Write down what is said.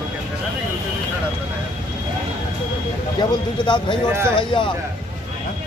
কেবল দুটো দাঁত ভেঙে উঠছে ভাইয়া।